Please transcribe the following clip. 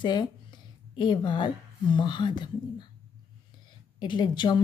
એ valve મહાધમનીમાં. એટલે જમણા.